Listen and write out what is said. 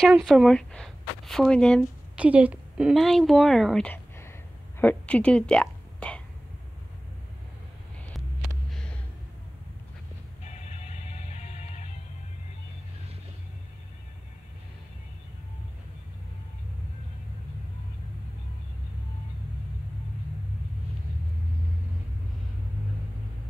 Transformer for them to my world to do that.